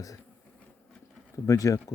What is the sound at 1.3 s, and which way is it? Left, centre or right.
Speech, left.